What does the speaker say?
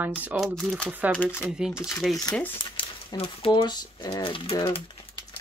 All the beautiful fabrics and vintage laces. And of course the